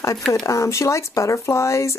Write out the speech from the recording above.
I put, she likes butterflies.